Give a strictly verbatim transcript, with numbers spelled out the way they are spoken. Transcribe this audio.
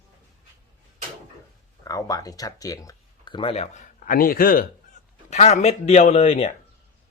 เอาบาทนี่ชัดเจนขึ้นมาแล้ว อันนี้คือ ถ้าเม็ดเดียวเลยเนี่ย